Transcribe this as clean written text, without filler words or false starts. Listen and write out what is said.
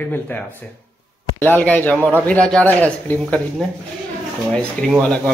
फिर मिलते हैं आपसे। फिलहाल गाइस हम और अभी जा रहे हैं आइसक्रीम खरीदने, तो आइसक्रीम वाला को।